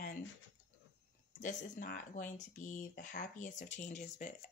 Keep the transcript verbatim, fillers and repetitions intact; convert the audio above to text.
And this is not going to be the happiest of changes, but